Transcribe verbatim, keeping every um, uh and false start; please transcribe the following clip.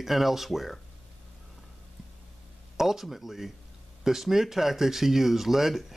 And elsewhere. Ultimately, the smear tactics he used led